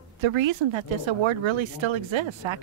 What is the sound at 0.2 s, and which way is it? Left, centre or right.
Speech, right.